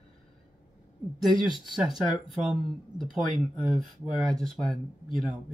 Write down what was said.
They just set out from the point of where I just went, you know,